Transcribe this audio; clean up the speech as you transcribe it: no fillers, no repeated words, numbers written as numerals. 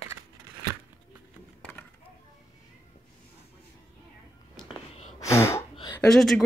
That's just a